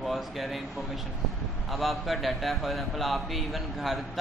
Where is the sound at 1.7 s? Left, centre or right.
Centre.